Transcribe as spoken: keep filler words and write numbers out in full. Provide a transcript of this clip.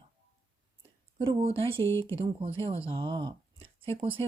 그리고 다시 기둥코 세워서 세 코 세워.